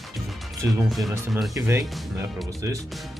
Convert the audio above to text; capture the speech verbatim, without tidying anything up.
Que vocês vão ver na semana que vem, né, pra vocês.